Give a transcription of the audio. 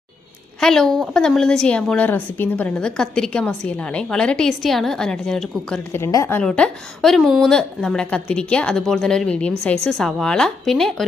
Hello, അപ്പോൾ നമ്മളിന്ന് ചെയ്യാൻ പോകുന്ന റെസിപ്പി എന്ന് പറയുന്നത് കത്തിരിക്ക മസിയലാണ്. വളരെ ടേസ്റ്റിയാണ്. അതിനായിട്ട് ഞാനൊരു കുക്കർ എടുത്തിട്ടുണ്ട്. അതിലോട്ട് ഒരു 3 നമ്മുടെ കത്തിരിക്ക, അതുപോലെ തന്നെ ഒരു മീഡിയം സൈസ് സവാള, പിന്നെ ഒരു